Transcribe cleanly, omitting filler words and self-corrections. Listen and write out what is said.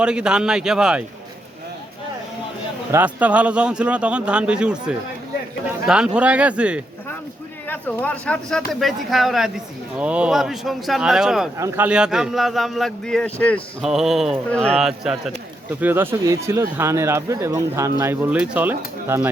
পরে কি ধান নাই কে ভাই? রাস্তা ভালো যখন ছিল না তখন ধান বেশি উঠছে, ধান ফোরায় গেছে। ধান ফুরিয়ে গেছে, হওয়ার সাথে সাথে বেশি খাওয়া দিছি। ও। অভাবী সংসার না আর সব। এখন খালি হাতে। কামলা জামলাক দিয়ে শেষ। ও আচ্ছা আচ্ছা। তো প্রিয় দর্শক, এই ছিল ধানের আপডেট এবং ধান নাই বললেই চলে, ধান নাই।